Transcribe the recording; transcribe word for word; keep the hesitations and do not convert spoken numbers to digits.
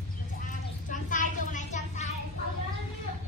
ចន់តែចូលណៃចន់តែ។